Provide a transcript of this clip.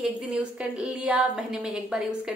एक दिन यूज कर लिया, महीने में एक बार यूज कर।